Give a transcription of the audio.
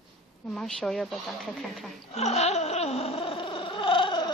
妈妈手要不要打开看看？